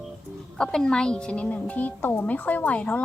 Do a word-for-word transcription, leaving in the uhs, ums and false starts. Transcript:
ก็เป็นไม้อีกชนิดหนึ่งที่โตไม่ค่อยไวเท่าไหร่